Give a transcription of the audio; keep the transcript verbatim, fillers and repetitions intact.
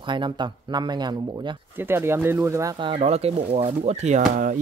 Khay năm tầng, năm mươi ngàn một bộ nhá. Tiếp theo thì em lên luôn cho bác đó là cái bộ đũa thìa.